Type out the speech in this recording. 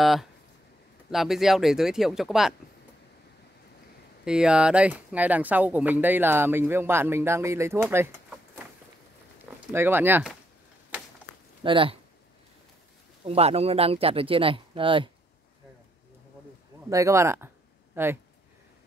Làm video để giới thiệu cho các bạn. Thì đây, ngay đằng sau của mình đây là mình với ông bạn mình đang đi lấy thuốc đây. Đây các bạn nha. Đây này. Ông bạn ông đang chặt ở trên này. Đây. Đây các bạn ạ. Đây.